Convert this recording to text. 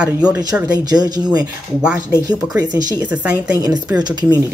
Out of your church, they judge you and watch they hypocrites and shit. It's the same thing in the spiritual community.